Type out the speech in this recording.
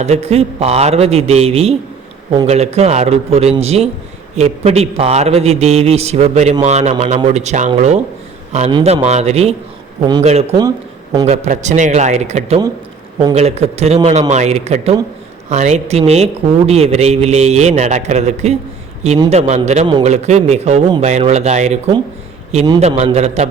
அதுக்கு பார்வதி தேவி உங்களுக்கு அருள் புரிஞ்சு, எப்படி பார்வதி தேவி சிவபெருமான மணமுடிச்சாங்களோ அந்த மாதிரி உங்களுக்கும் உங்கள் பிரச்சனைகளாக இருக்கட்டும், உங்களுக்கு திருமணமாக இருக்கட்டும், அனைத்துமே கூடிய விரைவிலேயே நடக்கிறதுக்கு இந்த மந்திரம் உங்களுக்கு மிகவும் பயனுள்ளதாக இருக்கும். இந்த மந்திரத்தை.